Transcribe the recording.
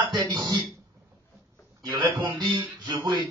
Tes disciples? Il répondit, je vous le